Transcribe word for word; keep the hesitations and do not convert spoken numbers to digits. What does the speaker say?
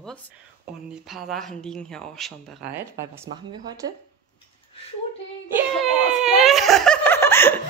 Und die paar Sachen liegen hier auch schon bereit, weil was machen wir heute? Shooting! Yeah!